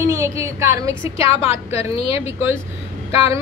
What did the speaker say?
नहीं है कि कार्मिक से क्या बात करनी है, because.